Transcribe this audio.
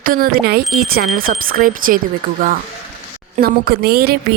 എത്തുന്നതിനായി ഈ channel subscribe ചെയ്തു വെക്കുക. നമുക്ക് നേരെ.